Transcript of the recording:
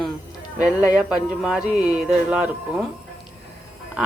வெள்ளையாக பஞ்சு மாதிரி இதெல்லாம் இருக்கும்.